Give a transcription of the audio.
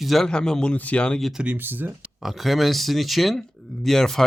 Güzel. Hemen bunun siyahını getireyim size. Bak hemen sizin için diğer.